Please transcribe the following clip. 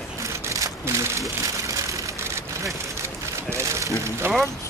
Anlaşıldı. Tamam.